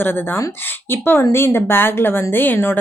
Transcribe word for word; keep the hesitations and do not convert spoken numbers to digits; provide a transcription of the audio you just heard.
தான். இப்போ வந்து இந்த பேக்கில் வந்து என்னோட.